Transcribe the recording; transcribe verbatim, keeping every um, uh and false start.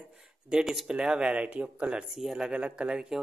They display a variety of colours, ये अलग अलग कलर के।